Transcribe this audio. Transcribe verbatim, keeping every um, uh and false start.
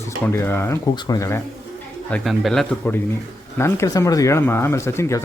ಕೂಗಿಸ್ಕೊಂಡಿದ್ದಾಳೆ ಕೂಗಿಸ್ಕೊಂಡಿದ್ದಾಳೆ. ಅದಕ್ಕೆ ನಾನು ಬೆಲ್ಲ ತುರ್ಕೊಂಡಿದ್ದೀನಿ. ನಾನು ಕೆಲಸ ಮಾಡೋದು ಹೇಳಮ್ಮ, ಆಮೇಲೆ ಸಚಿನ್ ಕೆಲಸ.